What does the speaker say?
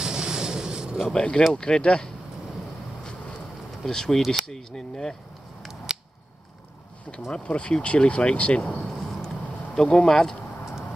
A little bit of Grillkrydda. Bit of Swedish seasoning there. I think I might put a few chilli flakes in. Don't go mad.